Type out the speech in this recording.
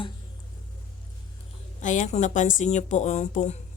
Ayan, kung napansin nyo po, oh, po.